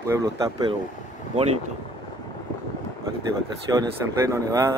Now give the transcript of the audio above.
Pueblo está pero bonito. De vacaciones en Reno, Nevada.